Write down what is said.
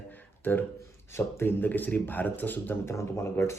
तर सप्त हिंदकेसरी भारतचा सुद्धा मित्रांनो तुम्हाला गट.